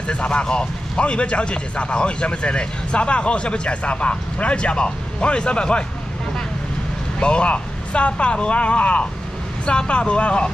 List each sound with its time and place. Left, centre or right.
0.1 s a man's voice: left
7.2 s a man's voice: left